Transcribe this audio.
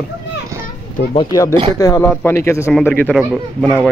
तो बाकी आप देख सकते हैं हालात, पानी कैसे समंदर की तरफ बना हुआ है।